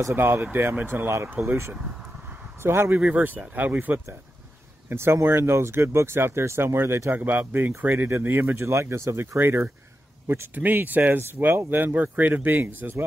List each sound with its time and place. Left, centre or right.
0.1 s speech: right
3.0 s speech: right
4.8 s speech: right
8.6 s speech: right
10.5 s speech: right